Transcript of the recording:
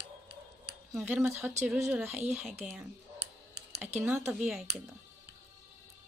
من غير ما تحطي روج ولا اي حاجة، يعني أكنها طبيعي كده.